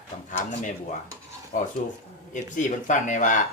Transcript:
ต้องถามนำแม่บัว เว้าสู่เอฟซีเพิ่นฟังแหน่ว่า